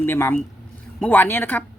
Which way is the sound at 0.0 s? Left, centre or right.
Left.